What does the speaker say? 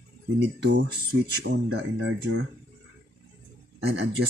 You need to switch on the enlarger and adjust.